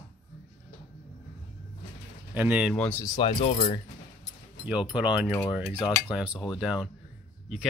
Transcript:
And then once it slides over, you'll put on your exhaust clamps to hold it down. You can.